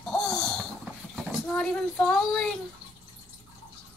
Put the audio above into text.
Oh, it's not even falling.